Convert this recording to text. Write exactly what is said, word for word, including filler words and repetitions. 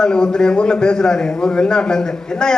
ஒருத்தர் எங்க ஊர்ல பேசுறாரு, எங்க ஊர் வெளிநாட்டுல இருந்து. என்ன?